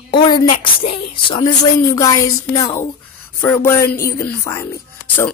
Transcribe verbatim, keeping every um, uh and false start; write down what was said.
or the next day. So I'm just letting you guys know for when you can find me. So.